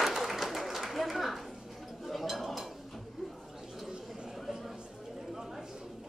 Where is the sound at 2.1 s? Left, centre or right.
Centre.